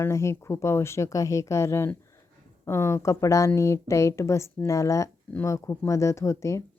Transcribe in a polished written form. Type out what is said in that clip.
हे खूप आवश्यक आहे, कारण कपडा नीट टाईट बसण्याला खूप मदत होते.